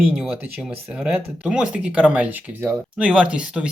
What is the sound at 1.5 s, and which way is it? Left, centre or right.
Speech, centre.